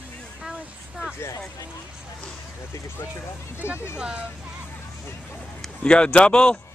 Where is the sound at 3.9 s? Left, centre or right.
Centre.